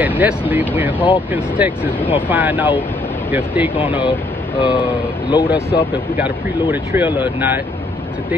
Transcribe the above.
At Nestle, we're in Hawkins, Texas. We're gonna find out if they gonna load us up, if we got a preloaded trailer or not. Today.